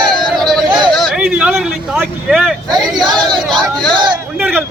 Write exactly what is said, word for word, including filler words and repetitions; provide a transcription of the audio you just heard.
செய்தியாளர்களை தாக்கிய குண்டர்கள்.